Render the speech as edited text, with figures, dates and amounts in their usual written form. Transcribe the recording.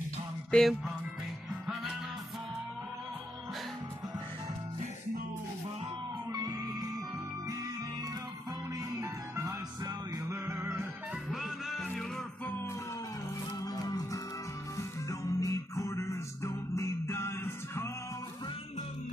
Boom. Don't need quarters, don't need dimes to call a friend.